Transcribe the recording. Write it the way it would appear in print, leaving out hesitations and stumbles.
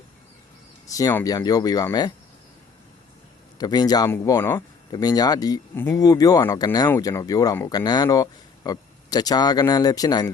ရှင်းအောင်ပြန်ပြောပေးပါမယ်။တပင်ကြာမူပေါ့နော်။တပင်ကြာဒီမူကိုပြောရတော့ဂဏန်းကိုကျွန်တော်ပြောတာမဟုတ်ဂဏန်းတော့တခြားဂဏန်းလည်းဖြစ်နိုင်။